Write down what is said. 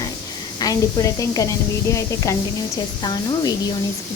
And ఇప్పుడైతే ఇంకా నేను వీడియో అయితే కంటిన్యూ చేస్తాను. వీడియోని స్కిప్